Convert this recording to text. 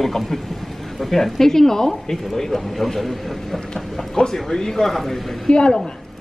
咁，佢俾人你姓羅？俾條女淋上水。嗰時佢應該係咪叫阿龍啊？